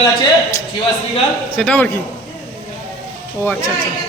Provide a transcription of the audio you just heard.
আছে চিবাস রিগাল। সেটা আবার কি? ও আচ্ছা আচ্ছা।